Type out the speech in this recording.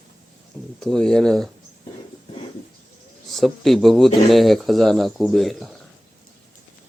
તો એને સપટી ભભૂત મેં હે ખજાના કુબેર કા.